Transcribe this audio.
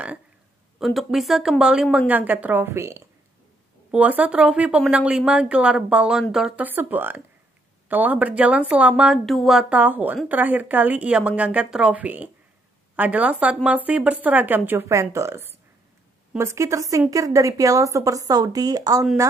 Untuk bisa kembali mengangkat trofi. Puasa trofi pemenang 5 gelar Ballon d'Or tersebut telah berjalan selama 2 tahun. Terakhir kali ia mengangkat trofi adalah saat masih berseragam Juventus. Meski tersingkir dari Piala Super Saudi, Al.